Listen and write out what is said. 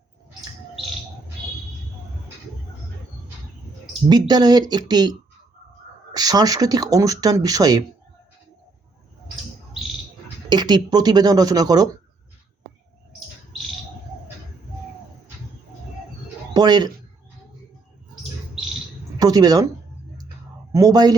বিদ্যালয়ের একটি সাংস্কৃতিক অনুষ্ঠান বিষয়ে একটি প্রতিবেদন রচনা করো। পরের প্রতিবেদন, মোবাইল।